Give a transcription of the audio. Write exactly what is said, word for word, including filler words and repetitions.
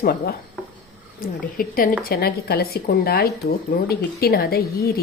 ಮಾಡುವ. ನೋಡಿ, ಹಿಟ್ಟನ್ನು ಚೆನ್ನಾಗಿ ಕಲಸಿಕೊಂಡಾಯಿತು. ನೋಡಿ, ಹಿಟ್ಟಿನ ಹದ ಈ ರೀತಿ.